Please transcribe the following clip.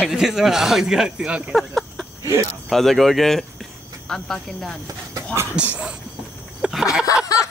This is what I always go to. Okay. How's that go again? I'm fucking done.